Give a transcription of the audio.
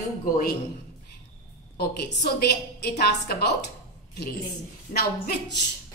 You going? Okay, so it asks about place. Now which?